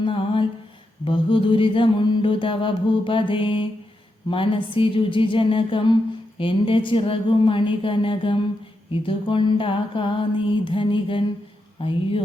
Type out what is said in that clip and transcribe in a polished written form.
ബഹുദുരിതമുണ്ടു തവ ഭൂപതേ. മനസ്സി രുചിജനകം എന്റെ ചിറകുമണികനകം ഇതുകൊണ്ടാകാ നീ ധനികൻ. അയ്യോ.